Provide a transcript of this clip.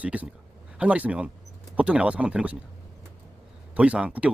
수 있겠습니까? 할 말 있으면 법정에 나와서 하면 되는 것입니다. 더 이상 국격.